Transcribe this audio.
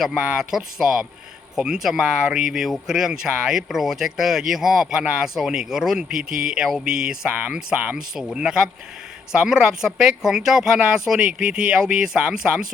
จะมาทดสอบ ผมจะมารีวิวเครื่องฉายโปรเจคเตอร์ยี่ห้อ Panasonic รุ่น PTLB 330 นะครับ สำหรับสเปคของเจ้า Panasonic PTLB 330